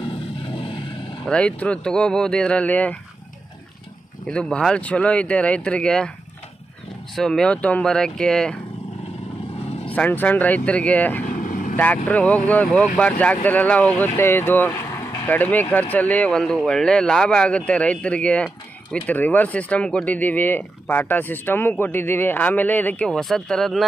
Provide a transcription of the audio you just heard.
ರೈತರು ತಗೋಬೋದು ಇದರಲ್ಲಿ. ಇದು ಭಾಳ ಚಲೋ ಐತೆ ರೈತರಿಗೆ. ಸೊ ಮೇವು ತೊಗೊಂಬರೋಕ್ಕೆ ಸಣ್ಣ ಸಣ್ಣ ರೈತರಿಗೆ ಟ್ಯಾಕ್ಟ್ರ್ ಹೋಗ್ಬಾರ್ದು ಜಾಗದಲ್ಲೆಲ್ಲ ಹೋಗುತ್ತೆ ಇದು. ಕಡಿಮೆ ಖರ್ಚಲ್ಲಿ ಒಂದು ಒಳ್ಳೆಯ ಲಾಭ ಆಗುತ್ತೆ ರೈತರಿಗೆ. With river system ಕೊಟ್ಟಿದ್ದೀವಿ, ಪಾಟ ಸಿಸ್ಟಮ್ಮು ಕೊಟ್ಟಿದ್ದೀವಿ. ಆಮೇಲೆ ಇದಕ್ಕೆ ಹೊಸ ಥರದನ್ನ.